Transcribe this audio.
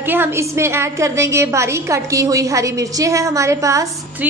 कि हम इसमें ऐड कर देंगे बारीक कट की हुई हरी मिर्चें हैं हमारे पास। 3।